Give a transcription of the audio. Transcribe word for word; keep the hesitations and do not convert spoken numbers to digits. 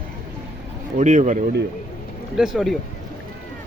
Audio করে, audio. Just audio.